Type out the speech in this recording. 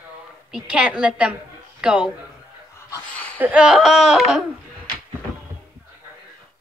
We can't let them go.